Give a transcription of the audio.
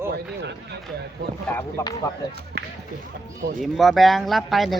ตาบุบบับบุบบับเลย ทีมบอแบงรับไป